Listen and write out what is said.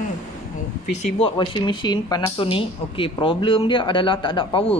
PC board washing machine Panasonic. Okey, problem dia adalah tak ada power.